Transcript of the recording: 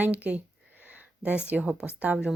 Десь його поставлю.